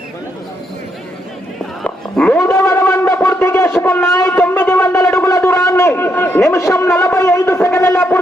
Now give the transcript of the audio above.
మూడవ రౌండ్ పూర్తి చేసుకున్నాయి. 900 అడుగుల దూరాన్ని నిమిషం 45 సెకండ్ల.